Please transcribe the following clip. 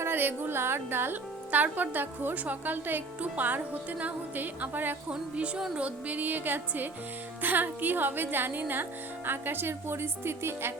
Regular ডাল। তারপর দেখো সকালটা একটু পার হতে না হতেই আবার এখন ভীষণ রোদ বেরিয়ে গেছে। তা কি হবে জানি না, আকাশের পরিস্থিতি।